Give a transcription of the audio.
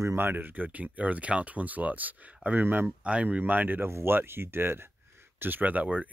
Reminded of good King or the Count Twinsalots. I'm reminded of what he did to spread that word.